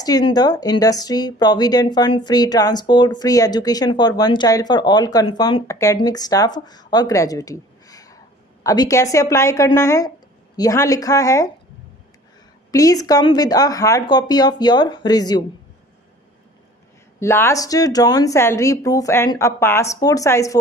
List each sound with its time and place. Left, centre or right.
0.0 s speech: centre
12.7 s speech: centre
17.2 s speech: centre